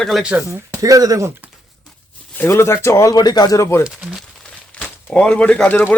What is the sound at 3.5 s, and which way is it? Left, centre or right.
Speech, left.